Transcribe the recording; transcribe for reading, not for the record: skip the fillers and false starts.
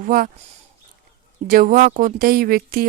जेव्हा कोणत्याही व्यक्ती.